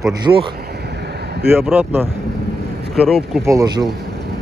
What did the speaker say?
Поджег и обратно в коробку положил.